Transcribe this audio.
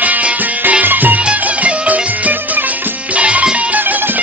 (no speech)